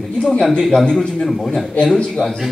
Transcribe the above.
이동이 안 이루어지면 뭐냐? 에너지가 안 생겨.